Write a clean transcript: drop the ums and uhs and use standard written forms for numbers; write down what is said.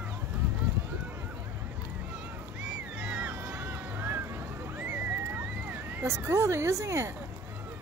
That's cool, they're using it.